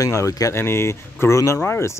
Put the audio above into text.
I will get any coronavirus.